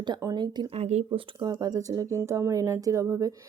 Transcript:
এটা অনেক দিন আগেই পোস্ট করার কথা ছিল, কিন্তু আমার এনার্জির অভাবে।